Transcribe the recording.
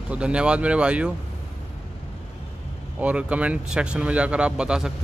तो धन्यवाद मेरे भाइयों, और कमेंट सेक्शन में जाकर आप बता सकते।